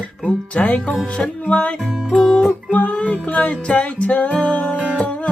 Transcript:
ผูกใจของฉันไว้ ผูกไว้ใกล้ใจเธอ